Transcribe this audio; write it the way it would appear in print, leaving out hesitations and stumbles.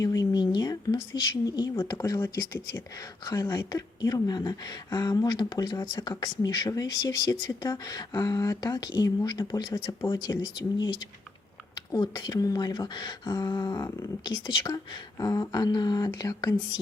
Менее насыщенный и вот такой золотистый цвет. Хайлайтер и румяна. Можно пользоваться как смешивая все цвета, так и можно пользоваться по отдельности. У меня есть от фирмы Мальва кисточка, она для консилера.